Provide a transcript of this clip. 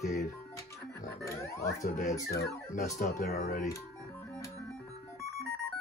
Oh, man. Off to a bad start. Messed up there already.